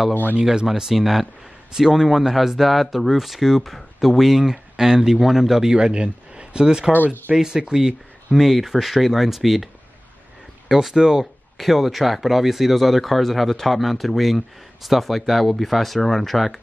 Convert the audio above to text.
Yellow one, you guys might have seen that. It's the only one that has that, the roof scoop, the wing, and the 1MW engine. So this car was basically made for straight line speed. It'll still kill the track, but obviously those other cars that have the top mounted wing, stuff like that, will be faster around track.